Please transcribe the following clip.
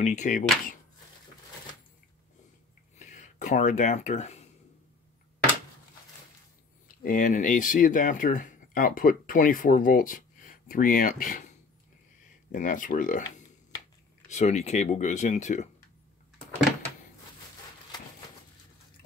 Cables, car adapter, and an AC adapter, output 24 volts, 3 amps, and that's where the Sony cable goes into.